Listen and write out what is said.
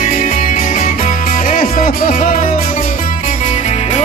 Eso.